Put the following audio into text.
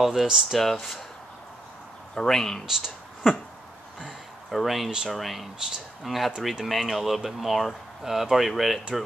All this stuff arranged. Arranged. I'm gonna have to read the manual a little bit more. I've already read it through.